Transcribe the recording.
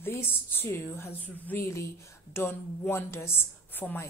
These two has really done wonders for my